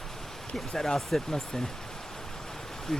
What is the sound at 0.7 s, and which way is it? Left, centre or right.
Speech, centre.